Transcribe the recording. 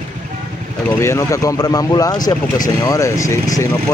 El gobierno que compre más ambulancia, porque señores, si no